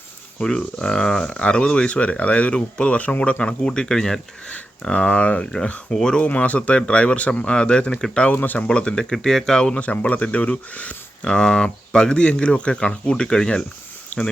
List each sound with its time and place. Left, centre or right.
0.4 s speech: centre
4.9 s speech: left
5.9 s speech: centre
6.2 s speech: left
8.3 s speech: left
8.6 s speech: left
9.1 s speech: centre
9.7 s speech: left
11.3 s speech: left
13.1 s speech: centre
14.1 s speech: left